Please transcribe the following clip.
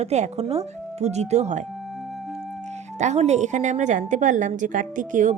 এখনও পূজিত হয়। তাহলে এখানে আমরা জানতে পারলাম যে কার্তিকেয়।